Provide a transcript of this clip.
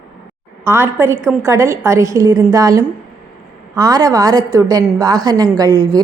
ஆர்ப்பரிக்கும் கடல் அருகில் இருந்தாலும் ஆரவாரத்துடன் வாகனங்கள்.